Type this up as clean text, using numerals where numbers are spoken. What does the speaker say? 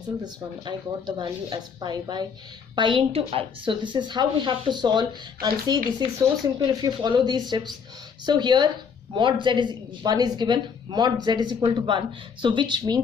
This one I got the value as pi by pi into I. So this is how we have to solve, and see, this is so simple if you follow these steps. So here mod z is 1 is given, mod z is equal to 1, so which means